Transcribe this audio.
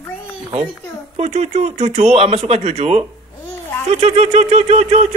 Mau? Oh, cucu, cucu, ama suka cucu. Cucu, cucu, cucu, cucu.